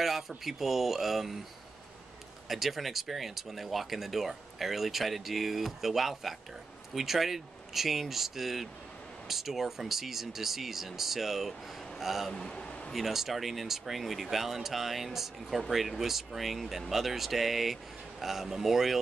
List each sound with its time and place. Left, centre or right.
0.4 s speech: centre
2.4 s speech: centre
12.3 s a sound: centre
12.9 s speech: centre